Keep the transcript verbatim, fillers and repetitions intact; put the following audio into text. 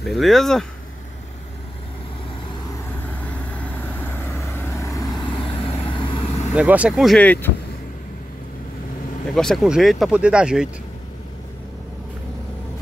Beleza? O negócio é com jeito. O negócio é com jeito pra poder dar jeito.